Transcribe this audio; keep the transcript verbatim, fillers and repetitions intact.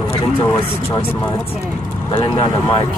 Heading towards Choice Mart. Belinda on the mic.